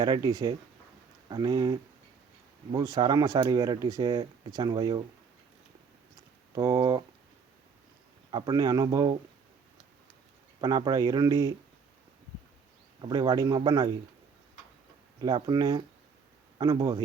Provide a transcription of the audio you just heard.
Variety છે અને બહુ સારામાં સારી વેરાયટી છે કિસાન ભાઈઓ. તો આપણને અનુભવ પણ આપણે એરંડી આપણી વાડીમાં બનાવી એટલે આપણને અનુભવ થઈ.